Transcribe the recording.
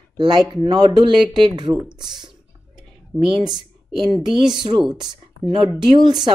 like nodulated roots. Means in these roots, nodules